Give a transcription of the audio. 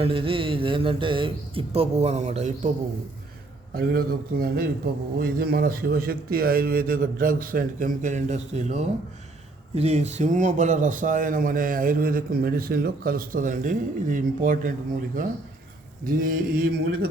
ఇది ఏంటంటే ఇప్ప పువ్వు అనమాట. ఇప్ప పువ్వు అడవిలో దొరుకుతుందండి ఇప్ప పువ్వు. ఇది మన Shivashakti ayurvedic drugs and chemical ఇండస్ట్రీలో ఇది సింహబల రసాయనం అనే ఆయుర్వేదిక్ మెడిసిన్లో కలుస్తుందండి. ఇది ఇంపార్టెంట్ మూలిక. ఈ మూలిక.